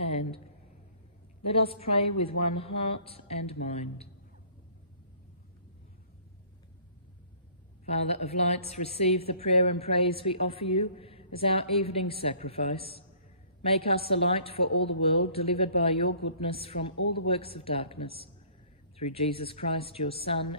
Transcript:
Hand. Let us pray with one heart and mind. Father of lights, receive the prayer and praise we offer you as our evening sacrifice. Make us a light for all the world, delivered by your goodness from all the works of darkness. Through Jesus Christ, your Son.